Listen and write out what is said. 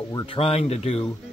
What we're trying to do